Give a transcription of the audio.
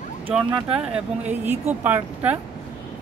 ঝর্ণাটা এবং এই ইকো পার্কটা।